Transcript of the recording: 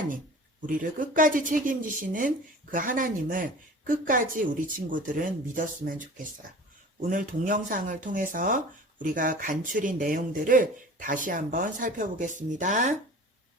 우리를 끝까지 책임지시는 그 하나님을 끝까지 우리 친구들은 믿었으면 좋겠어요. 오늘 동영상을 통해서 우리가 간추린 내용들을 다시 한번 살펴보겠습니다.